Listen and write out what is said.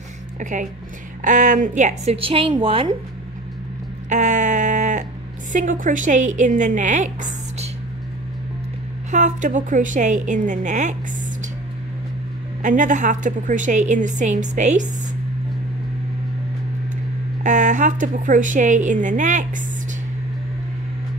Okay, yeah, so chain one, single crochet in the next, half double crochet in the next, another half double crochet in the same space, half double crochet in the next,